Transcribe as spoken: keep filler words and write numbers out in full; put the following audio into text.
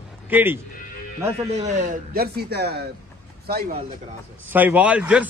केड़ी नस्ल? जर्सी ते साहिवाल दा क्रॉस। साहिवाल जर्सी।